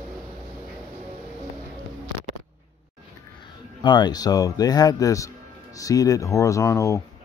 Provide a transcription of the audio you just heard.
All right, so they had this seated horizontal